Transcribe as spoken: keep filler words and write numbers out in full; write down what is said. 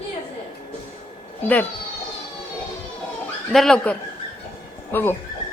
धर धर लवकर बाबू.